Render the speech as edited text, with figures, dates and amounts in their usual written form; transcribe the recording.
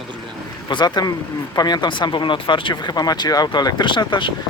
Poza tym pamiętam, sam byłem na otwarciu, wy chyba macie auto elektryczne też.